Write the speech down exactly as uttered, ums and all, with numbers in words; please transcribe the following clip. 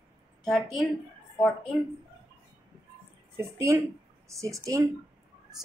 thirteen, fourteen, fifteen, sixteen.